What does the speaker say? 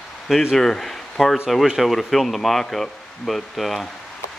These are parts I wish I would have filmed the mock-up, but